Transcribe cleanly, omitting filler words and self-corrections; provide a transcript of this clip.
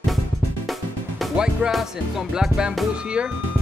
White grass and some black bamboos here.